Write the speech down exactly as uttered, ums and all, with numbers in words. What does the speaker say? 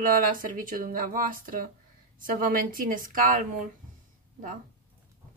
La serviciul dumneavoastră, să vă mențineți calmul, da?